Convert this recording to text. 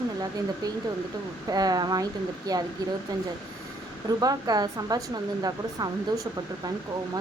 இல்லாத இந்த பெயிண்ட்டை வந்துட்டு வாங்கிட்டு வந்திருக்கியே, அதுக்கு 25 ரூபா சம்பாரிச்சுன்னு வந்திருந்தா கூட சந்தோஷப்பட்டிருப்பேன்னு கோவமாக.